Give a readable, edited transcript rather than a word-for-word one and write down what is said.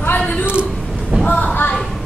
Hi, Lulu. Oh, hi.